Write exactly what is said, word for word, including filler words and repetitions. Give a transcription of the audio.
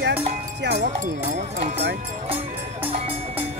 这我看，我毋知。